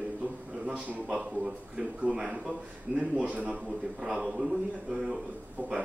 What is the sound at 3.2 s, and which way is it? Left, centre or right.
Speech, right.